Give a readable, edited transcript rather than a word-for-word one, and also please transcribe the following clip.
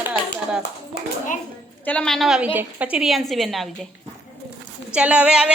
સરસ સરસ. ચલો, માનવ આવી જાય, પછી રિયાન્સી બેન આવી જાય. ચલો, હવે આવે.